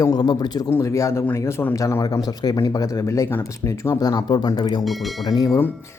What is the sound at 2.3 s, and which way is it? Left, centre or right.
Speech, left.